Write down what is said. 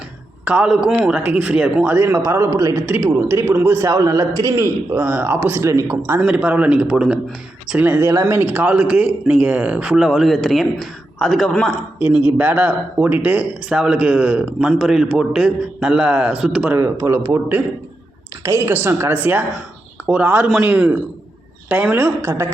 காலுக்கும் ரெக்கைக்கும் ஃப்ரீயாக இருக்கும். அதே நம்ம பறவை போட்டு லைட்டாக திருப்பி விடுவோம். திருப்பி விடும்போது சேவல் நல்லா திரும்பி ஆப்போசிட்டில் நிற்கும். அந்த மாதிரி பறவைல நீங்கள் போடுங்க, சரிங்களா? இது எல்லாமே இன்றைக்கி காலுக்கு நீங்கள் ஃபுல்லாக வலுவேற்றுறீங்க. அதுக்கப்புறமா இன்றைக்கி பேடாக ஓட்டிகிட்டு சேவலுக்கு மண் பறவையில் போட்டு நல்லா சுற்று பறவை போல் போட்டு கயிறு கஷ்டம் கடைசியாக ஒரு 6 மணி டைம்லையும் கரெக்டாக.